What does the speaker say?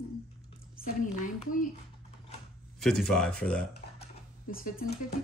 79 point? 55 for that. This fits in a 55?